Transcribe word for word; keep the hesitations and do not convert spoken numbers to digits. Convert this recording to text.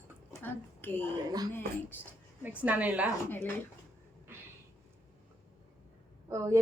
Okay, next. Next ನಾನು ಹೇಳ? ಹೇಳಿ.